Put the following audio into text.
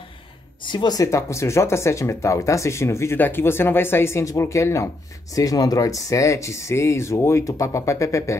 Se você tá com seu J7 Metal e tá assistindo o vídeo daqui, você não vai sair sem desbloquear ele não. Seja no Android 7, 6, 8, papapá, ppp.